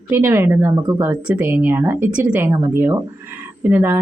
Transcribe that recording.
പിന്നെ വേണ്ടത് നമുക്ക് കുറച്ച് തേങ്ങയാണ്. ഇച്ചിരി തേങ്ങ മതിയാവും. പിന്നെ ഇതാ.